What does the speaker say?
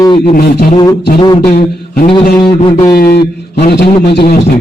మన చదువు ఉంటే అన్ని విధాలైనటువంటి ఆలోచనలు మంచిగా వస్తాయి.